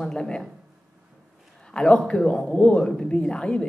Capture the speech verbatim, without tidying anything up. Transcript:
De la mère. Alors que, en gros, le bébé, il arrive.